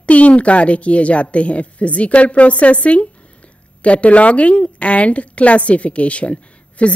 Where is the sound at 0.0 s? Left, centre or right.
Left.